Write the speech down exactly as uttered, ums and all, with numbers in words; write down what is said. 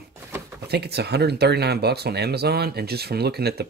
I think it's a hundred thirty-nine bucks on Amazon, and just from looking at the